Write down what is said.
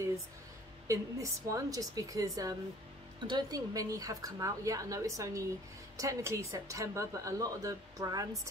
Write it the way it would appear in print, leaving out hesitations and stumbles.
In this one, just because I don't think many have come out yet. I know it's only technically September, but a lot of the brands